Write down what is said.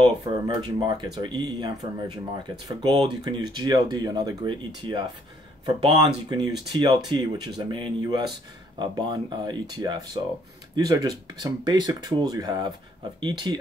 For emerging markets, or EEM for emerging markets. For gold, you can use GLD, another great ETF. For bonds, you can use TLT, which is the main US bond ETF. So these are just some basic tools you have of